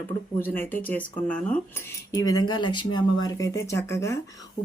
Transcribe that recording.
పూజనైతే చేసుకున్నాను. ఈ విధంగా లక్ష్మీ అమ్మవారికి అయితే చక్కగా.